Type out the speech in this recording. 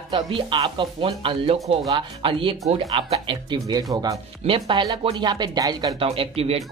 तभी आपका phone unlock होगा और ये कोड आपका एक्टिवेट होगा। मैं पहला कोड यहाँ पे डायल करता हूँ एक्टिवेट।